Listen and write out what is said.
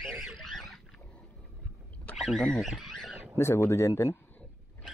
Ang ganun ko. Hindi sa gudo gente, no?